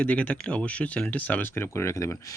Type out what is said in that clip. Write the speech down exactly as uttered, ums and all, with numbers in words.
দেখে থাকলে অবশ্যই চ্যানেলটি সাবস্ক্রাইব করে রেখে দেবেন।